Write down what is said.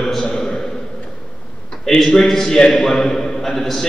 Summer break. It is great to see everyone under the same